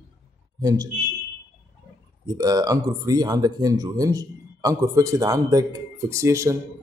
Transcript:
Hinged. يبقى anchor free عندك hinge و hinge، anchor fixed عندك fixation.